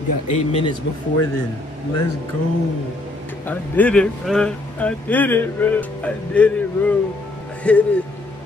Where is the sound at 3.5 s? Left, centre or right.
Centre.